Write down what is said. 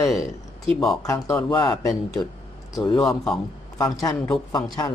ที่บอกข้างต้นว่าเป็นจุดศูนย์รวมของฟังก์ชันทุกฟังก์ชัน